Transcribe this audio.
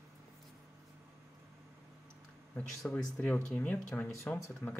На часовые стрелки и метки нанесем цветонакопительный.